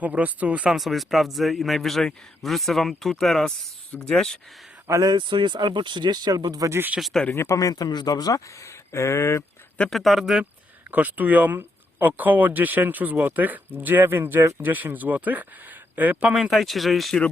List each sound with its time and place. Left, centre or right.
0.0 s speech: right
0.7 s a man's voice: centre
5.0 s speech: right
7.0 s speech: centre
7.3 s speech: left
9.9 s a man's voice: centre
10.9 s speech: right
16.3 s a man's voice: centre